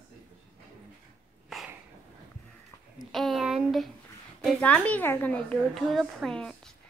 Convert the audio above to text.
And the zombies are going to do it to the plants.